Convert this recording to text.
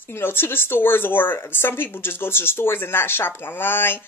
to the stores, or some people just go to the stores and not shop online.